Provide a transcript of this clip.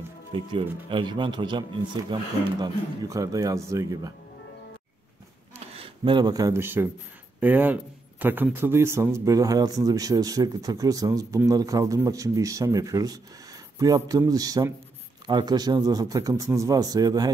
Bekliyorum. Ercüment Hocam Instagram kanalından yukarıda yazdığı gibi. Merhaba kardeşlerim. Eğer takıntılıysanız, böyle hayatınızda bir şeyleri sürekli takıyorsanız bunları kaldırmak için bir işlem yapıyoruz. Bu yaptığımız işlem arkadaşlarınızla takıntınız varsa ya da her